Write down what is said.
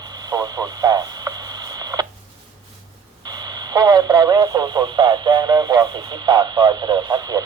008 ผู้ภัยประเวศ008แจ้งเลิกวอ10ที่ปากซอยเฉลิมพระเกียรติ